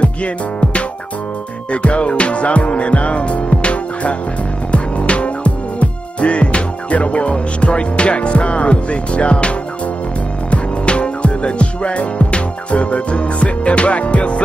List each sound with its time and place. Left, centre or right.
0.0 s music: left